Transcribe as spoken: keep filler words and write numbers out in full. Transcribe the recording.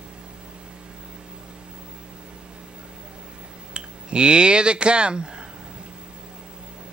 Here they come.